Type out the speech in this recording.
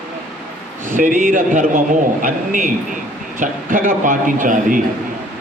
శరీర ధర్మము అన్నీ చక్కగా పాటించాలి.